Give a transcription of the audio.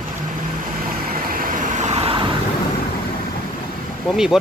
บ่มีบท